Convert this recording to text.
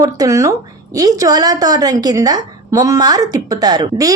మూర్తులను ఈ జ్వాలాతోరణం కింద ముమ్మారు తిప్పుతారు.